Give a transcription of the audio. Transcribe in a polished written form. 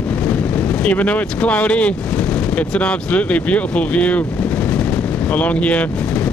Even though it's cloudy, it's an absolutely beautiful view along here.